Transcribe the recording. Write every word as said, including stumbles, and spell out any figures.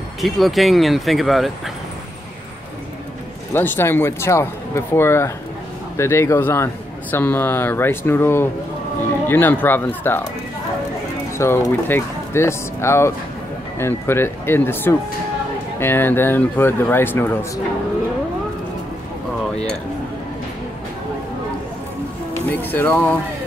Keep looking and think about it. Lunchtime with Chow before uh, the day goes on. Some uh, rice noodle, Yunnan province style. So we take this out and put it in the soup and then put the rice noodles. Oh yeah. Mix it all.